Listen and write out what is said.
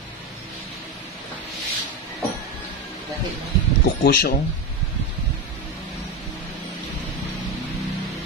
Kuko siya oh.